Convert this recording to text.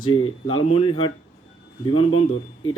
যে লালমনিরহাট বিমানবন্দর, এটা।